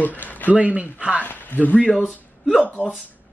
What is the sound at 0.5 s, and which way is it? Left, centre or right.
Speech, right.